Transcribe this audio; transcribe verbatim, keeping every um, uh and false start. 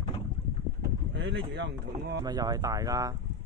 誒，呢條又唔同喎。咪又係大㗎？